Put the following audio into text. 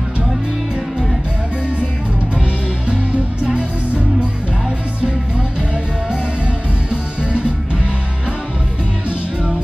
Join me in the heavens and we'll hold the tightest and we'll fly this way forever. I'm a fish.